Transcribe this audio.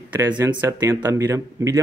370 mAh.